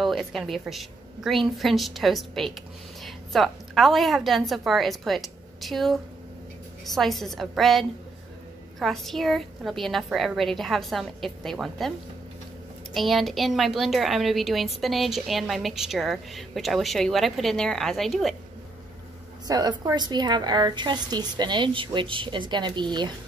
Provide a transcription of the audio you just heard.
It's going to be a fresh green French toast bake. So all I have done so far is put 2 slices of bread across here. That'll be enough for everybody to have some if they want them. And in my blender, I'm going to be doing spinach and my mixture, which I will show you what I put in there as I do it. So of course we have our trusty spinach, which is going to be